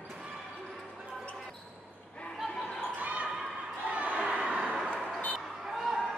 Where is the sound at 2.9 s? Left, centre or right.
Right.